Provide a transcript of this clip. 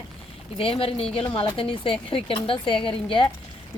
இதே மாதிரி நீங்களும் மழை தண்ணி சேகரிக்கணும்னா சேகரிங்க.